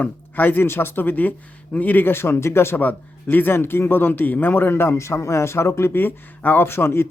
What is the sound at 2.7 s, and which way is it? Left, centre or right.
Speech, left.